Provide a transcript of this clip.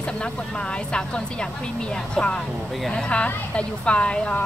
สำนักกฎหมายสากลสยามพรีเมียร์ค่ะ โอ้โหเป็นไงฮะ นะคะ แต่อยู่ฝ่าย